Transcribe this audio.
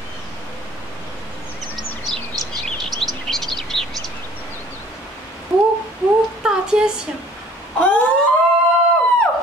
呜呜，大揭晓！哦。